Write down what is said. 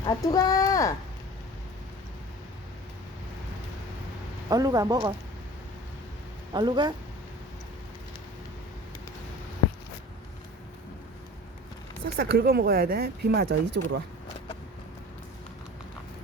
아뚜가! 얼루가 먹어. 얼루가? 싹싹 긁어 먹어야 돼. 비 맞아. 이쪽으로 와.